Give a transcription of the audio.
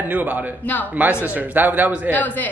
Knew about it. No. My sisters. That was it. That was it.